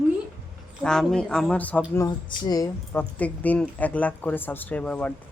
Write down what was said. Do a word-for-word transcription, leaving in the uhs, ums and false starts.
আমি আমার স্বপ্ন হচ্ছে প্রত্যেক দিন এক লাখ করে সাবস্ক্রাইবার বাড়তে।